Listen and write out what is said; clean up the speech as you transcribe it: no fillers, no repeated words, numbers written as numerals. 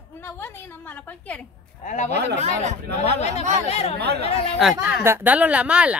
Una buena y una mala, ¿cuál quieren? A la buena primero. La mala. La mala. Ah, dalos la mala.